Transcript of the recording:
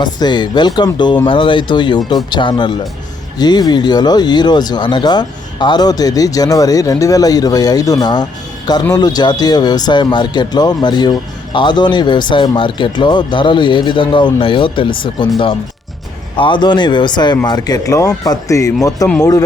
నమస్తే, welcome to మన రైతు యూట్యూబ్ ఛానల్. ఈ వీడియోలో ఈరోజు అనగా 6వ తేదీ జనవరి 2025న కర్నూలు జాతీయ వ్యవసాయ మార్కెట్లో మరియు ఆదోని వ్యవసాయ మార్కెట్లో ధరలు ఏ విధంగా ఉన్నాయో తెలుసుకుందాం. ఆదోని వ్యవసాయ మార్కెట్లో పత్తి మొత్తం 3.